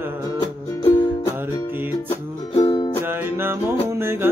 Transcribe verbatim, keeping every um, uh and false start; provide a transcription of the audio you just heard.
আর কিছু চাই না মনে।